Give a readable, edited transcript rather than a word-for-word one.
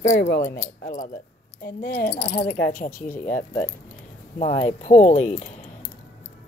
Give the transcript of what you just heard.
Very well made. I love it. And then, I haven't got a chance to use it yet, but my pull lead.